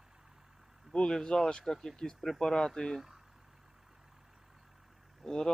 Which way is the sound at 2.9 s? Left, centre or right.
Centre.